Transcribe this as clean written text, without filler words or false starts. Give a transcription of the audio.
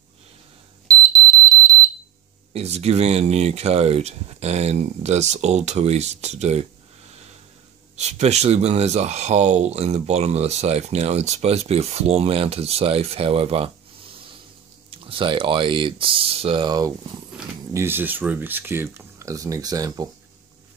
It's giving a new code, and that's all too easy to do, especially when there's a hole in the bottom of the safe. Now, it's supposed to be a floor mounted safe, however, say it's use this Rubik's Cube as an example.